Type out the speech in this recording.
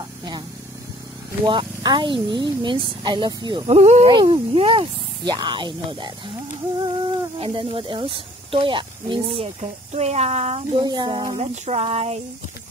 Yeah. 我爱你 means I love you. Right? Yes. Yeah, I know that. And then what else? 对呀 means 对呀。对呀。 That's right.